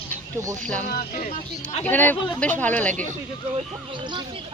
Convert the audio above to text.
একটু বসলাম, এখানে বেশ ভালো লাগে।